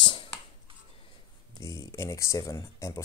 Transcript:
The NX7 amplifier.